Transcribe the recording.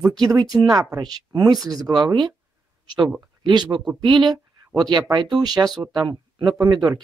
Выкидывайте напрочь мысль с головы, чтобы лишь бы купили, вот я пойду сейчас вот там на помидорки.